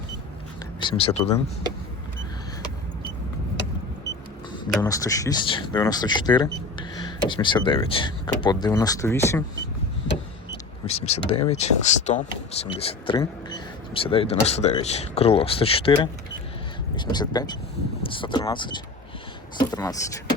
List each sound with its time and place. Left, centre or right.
0.8 s speech: centre
4.7 s speech: centre
10.8 s speech: centre
17.0 s speech: centre